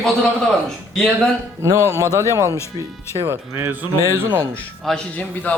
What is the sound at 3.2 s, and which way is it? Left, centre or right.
Speech, right.